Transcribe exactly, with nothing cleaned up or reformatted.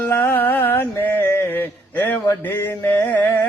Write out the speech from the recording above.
એ વઢીને.